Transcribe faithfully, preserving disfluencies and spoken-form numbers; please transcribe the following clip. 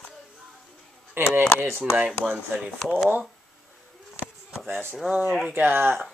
And it is night one thirty-four of S N L. We got.